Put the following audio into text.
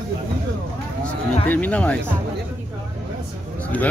Isso aqui não termina mais. Isso aqui vai.